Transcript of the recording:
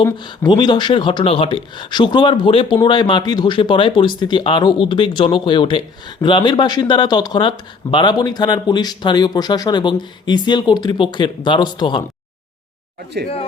ভূমিধসের ঘটনা ঘটে। শুক্রবার ভোরে পুনরায় মাটি ধসে পড়ায় পরিস্থিতি আরও উদ্বেগজনক হয়ে ওঠে। গ্রামের বাসিন্দারা তৎক্ষণাৎ বারাবনি থানার পুলিশ, স্থানীয় প্রশাসন এবং ইসিএল কর্তৃপক্ষের দ্বারস্থ হন। আছে।